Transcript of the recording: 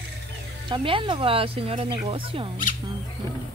¿Están viendo, va, señora negocio?